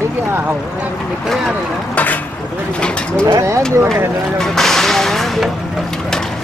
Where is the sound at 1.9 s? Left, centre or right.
Left.